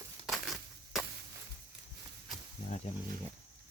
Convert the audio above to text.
น่าจะมี